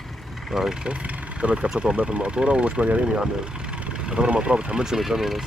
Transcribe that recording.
اهي شوف ثلاث كبشات والله في المقطوره ومش مليانين يعني، يعتبر المقطوره ما بتحملش مترين ونص.